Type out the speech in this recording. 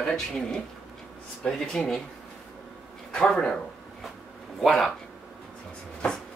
Fettuccine, spaghettini, carbonara. Voila.